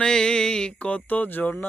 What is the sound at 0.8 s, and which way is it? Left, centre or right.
Speech, left.